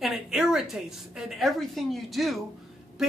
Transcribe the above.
And it irritates, and everything you do.